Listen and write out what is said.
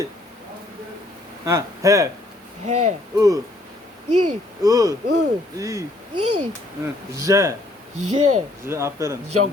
Ha, H. H. I. I. I. I. I. J. J. J, aferin.